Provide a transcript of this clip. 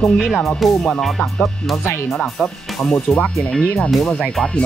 Không nghĩ là nó thô mà nó đẳng cấp, nó dày nó đẳng cấp. Còn một số bác thì lại nghĩ là nếu mà dày quá thì